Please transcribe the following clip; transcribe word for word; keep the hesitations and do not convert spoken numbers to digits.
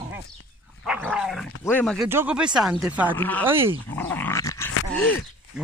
Uè, ma che gioco pesante fate! Ehi.